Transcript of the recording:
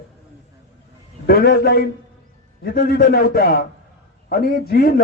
Drainage line जिथे जिथे नव्हत्या आणि जी.